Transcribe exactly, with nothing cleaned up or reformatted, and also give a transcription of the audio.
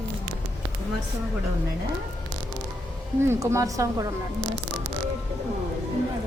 కుమారస్వామి కూడా ఉన్నాడా? ఉమ్, కుమారస్వామి కూడా ఉన్నాడు. ఉన్నాడు.